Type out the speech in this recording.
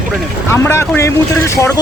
করে নেবে। আমরা এখন এই মুহূর্তে রয়েছি স্বর্গ।